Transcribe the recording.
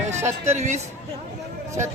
7620.